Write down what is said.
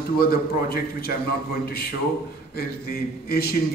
Two other projects which I'm not going to show is the Asian